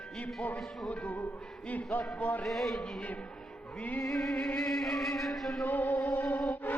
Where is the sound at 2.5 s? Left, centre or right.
Centre.